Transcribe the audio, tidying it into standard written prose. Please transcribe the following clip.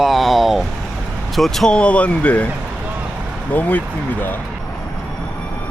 Wow. 저 처음 와봤는데 너무 이쁩니다.